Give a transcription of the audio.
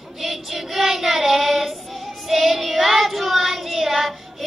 Dütügü Ainarez, Selua Joandira.